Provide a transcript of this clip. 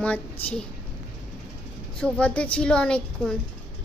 ঘুমাচ্ছে, সোফাতে ছিল অনেকক্ষণ।